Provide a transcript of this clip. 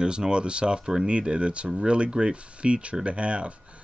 There's no other software needed. It's a really great feature to have.